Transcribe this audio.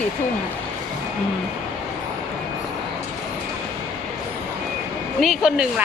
4 ทุ่ม นี่คนหนึ่งล่ะ